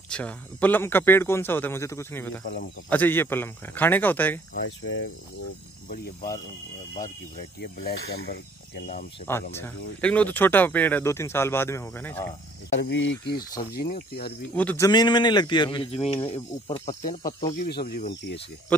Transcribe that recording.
अच्छा, पलम का पेड़ कौन सा होता है, मुझे तो कुछ नहीं पता। पलम का। अच्छा, ये पलम का है, खाने का होता है? हाँ, इसमें वो बड़ी बाहर की वैरायटी है, ब्लैक एम्बर के नाम से। अच्छा, लेकिन वो तो छोटा पेड़ है, 2-3 साल बाद में होगा ना इसके। हाँ, अरबी की सब्जी नहीं होती अरबी, वो तो जमीन में नहीं लगती अरबी। जमीन में ऊपर पत्ते ना, पत्तों की भी सब्जी बनती है इसकी।